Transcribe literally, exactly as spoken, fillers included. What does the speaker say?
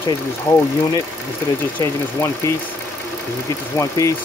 Changing this whole unit instead of just changing this one piece. If you get this one piece.